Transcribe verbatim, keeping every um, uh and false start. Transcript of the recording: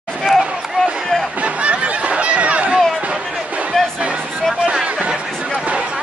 Τελευταία προσπάθεια. Εδώ, να μείνετε τέσσερις ισόπαλοι θα κερδίσει κάποιος.